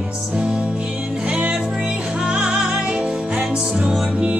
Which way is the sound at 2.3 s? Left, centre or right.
Centre.